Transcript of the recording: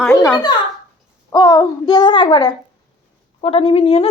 না, ও দিয়ে দেন একবারে, কটা নিবি নিয়ে নে।